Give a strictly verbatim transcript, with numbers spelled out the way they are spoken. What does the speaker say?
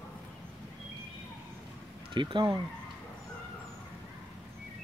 Keep going.